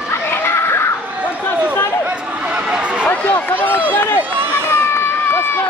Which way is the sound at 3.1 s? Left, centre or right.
Left.